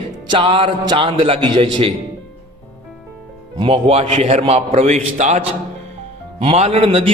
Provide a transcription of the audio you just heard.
ચાર ચાંદ લાગી જાય છે. મહુવા શહેરમાં પ્રવેશતા જ માલણ નદી.